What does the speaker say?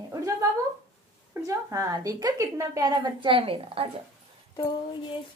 उठ जाओ बाबू, उठ जाओ। हाँ देखो कितना प्यारा बच्चा है मेरा, आ जाओ। तो ये।